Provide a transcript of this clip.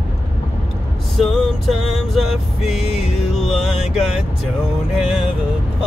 Sometimes I feel like I don't have a